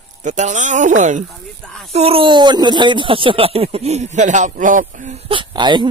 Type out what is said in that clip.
Total naon? Turun totalitas lain. Enggak ada upload. Aing.